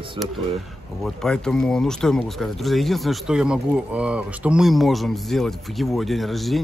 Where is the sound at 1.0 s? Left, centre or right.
Centre.